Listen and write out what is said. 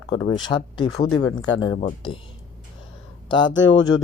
করবে, 7টি ফু দিবেন কানের মধ্যে। তাতেও যদি